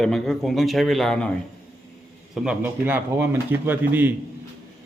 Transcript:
แต่มันก็คงต้องใช้เวลาหน่อย สำหรับนกพิราบเพราะว่ามันคิดว่าที่นี่